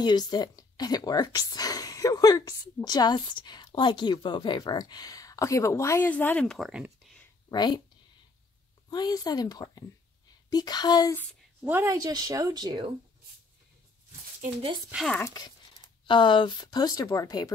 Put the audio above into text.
Used it and it works. It works just like Yupo paper. Okay, but why is that important, right? Why is that important? Because what I just showed you in this pack of poster board paper.